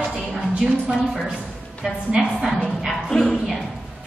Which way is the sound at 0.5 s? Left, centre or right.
Centre.